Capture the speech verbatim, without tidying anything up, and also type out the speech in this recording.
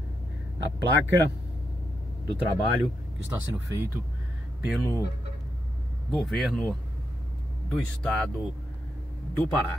A placa do trabalho que está sendo feito pelo governo do estado do Pará.